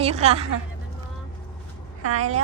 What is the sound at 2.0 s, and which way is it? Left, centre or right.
Speech, right.